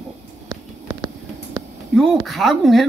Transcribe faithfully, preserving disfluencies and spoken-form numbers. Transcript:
요 가공해.